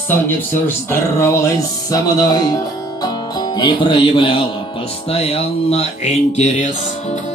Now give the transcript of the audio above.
Соня все ж здоровалась со мной и проявляла постоянно интерес.